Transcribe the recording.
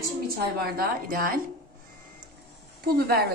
İçin bir çay bardağı ideal. Pul biber ve